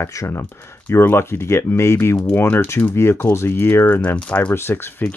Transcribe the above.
Them. You were lucky to get maybe one or two vehicles a year and then 5 or 6 figures.